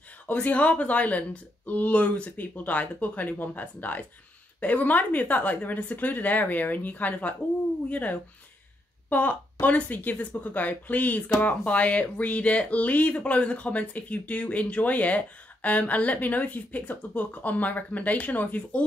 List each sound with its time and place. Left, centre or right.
0.3 s speech: left